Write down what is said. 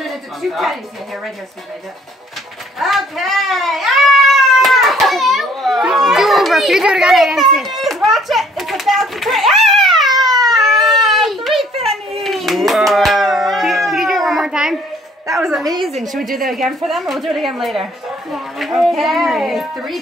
Into 2 pennies. Yeah, here, right here, sweetie. Okay. Ah! Do over. Can you do it again? I didn't see. Watch it. It's about to turn. Ah! 3 pennies. Wow. Can you do it one more time? That was amazing. Should we do that again for them, or we'll do it again later? Yeah. Okay. 3.